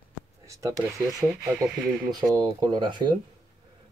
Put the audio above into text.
Está precioso, ha cogido incluso coloración.